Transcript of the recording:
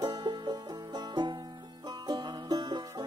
(no speech)